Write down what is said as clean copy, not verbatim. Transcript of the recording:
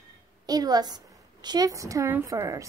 It was Chip's turn first.